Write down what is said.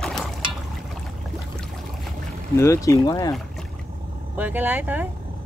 Nửa chìm quá à. Bơi cái lái tới.